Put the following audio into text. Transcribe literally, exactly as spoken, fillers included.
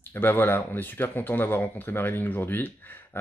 Et ben voilà, on est super content d'avoir rencontré Marilyn aujourd'hui.